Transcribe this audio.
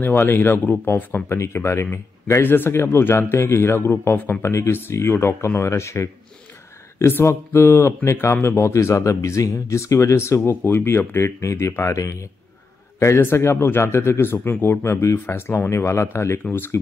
वाले हीरा group of company के बारे में। गाइस, जैसा कि आप लोग जानते हैं कि हीरा group of company की सीईओ डॉक्टर नौहेरा शेख इस वक्त अपने काम में बहुत ही ज़्यादा बिजी हैं, जिसकी वजह से वो कोई भी अपडेट नहीं दे पा रही हैं। गाइस, जैसा कि आप लोग जानते थे कि सुप्रीम कोर्ट में अभी फैसला होने वाला था, लेकिन उसकी